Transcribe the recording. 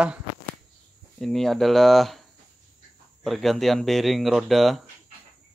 Ini adalah pergantian bearing roda.